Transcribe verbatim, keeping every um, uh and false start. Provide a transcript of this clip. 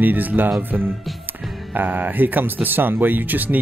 Need Is Love and uh, Here Comes the Sun, where you just need.